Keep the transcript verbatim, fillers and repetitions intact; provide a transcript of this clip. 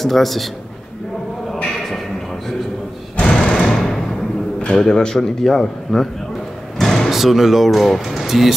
sechsunddreißig. Ja, fünfunddreißig, sechsunddreißig. Aber der war schon ideal, ne? Ja. So eine Low Row. Die ist